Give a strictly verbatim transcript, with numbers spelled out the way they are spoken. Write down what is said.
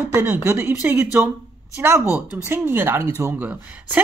때는 그래도 잎색이 좀 진하고 좀 생기가 나는 게 좋은 거예요.